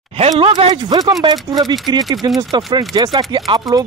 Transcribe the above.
Hello guys, welcome back to Ravi creative junction. तो friends, जैसा कि आप लोग